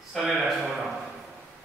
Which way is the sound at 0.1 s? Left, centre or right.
Centre.